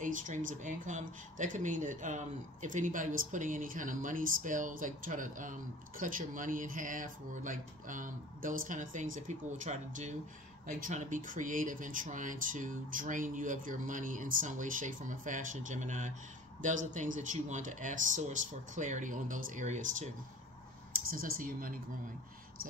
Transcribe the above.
8 streams of income. That could mean that if anybody was putting any kind of money spells, like try to cut your money in half, or like those kind of things that people will try to do, like trying to be creative and trying to drain you of your money in some way, shape, form, or fashion, Gemini. Those are things that you want to ask source for clarity on those areas too, since I see your money growing. So.